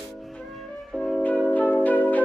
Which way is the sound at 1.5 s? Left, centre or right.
Left.